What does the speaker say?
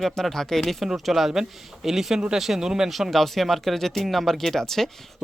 আপনারা Dhaka elephant road চলে আসবেন। এলিফেন্ট রোড এসে নূর ম্যানশন গাউসিয়া মার্কেটের যে 3 নাম্বার গেট আছে,